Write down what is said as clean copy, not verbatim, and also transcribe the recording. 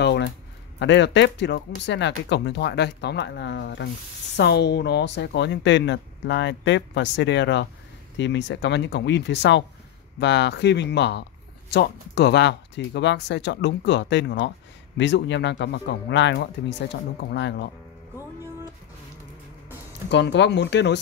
Đầu này. Ở đây là tape thì nó cũng sẽ là cái cổng điện thoại đây. Tóm lại là đằng sau nó sẽ có những tên là line, tape và CDR. Thì mình sẽ cắm vào những cổng in phía sau. Và khi mình mở chọn cửa vào thì các bác sẽ chọn đúng cửa tên của nó. Ví dụ như em đang cắm vào cổng line đúng không ạ? Thì mình sẽ chọn đúng cổng line của nó. Còn các bác muốn kết nối.